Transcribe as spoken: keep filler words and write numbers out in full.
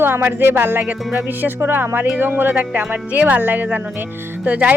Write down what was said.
আমার যে ভাল লাগে, তোমরা বিশ্বাস করো, আমার এই জঙ্গলে থাকতে আমার যে ভাল লাগে জানো নি। তো যাই।